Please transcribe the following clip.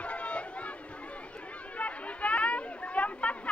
3, 3, 4.